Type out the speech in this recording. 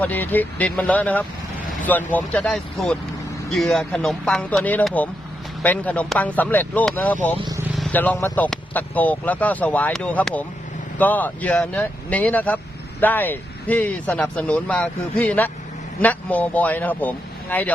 พอดีที่ดินมันเลอะนะครับ ส่วนผมจะได้สูตรเหยื่อขนมปังตัวนี้นะครับผม เป็นขนมปังสำเร็จรูปนะครับผม จะลองมาตกตะโกกแล้วก็สวายดูครับผม ก็เหยื่อเนื้อนี้นะครับ ได้พี่สนับสนุนมาคือพี่นะโมบอยนะครับผมไงเดี๋ยว